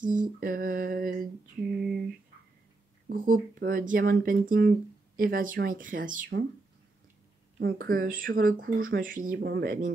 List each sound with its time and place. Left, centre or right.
0.0 s speech: right
3.1 s speech: right
7.5 s speech: right